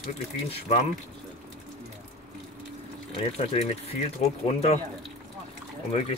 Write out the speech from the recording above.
Wirklich wie ein Schwamm. Und jetzt natürlich mit viel Druck runter, um möglichst